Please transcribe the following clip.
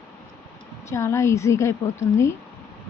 చాలా ఈజీగా అయిపోతుంది.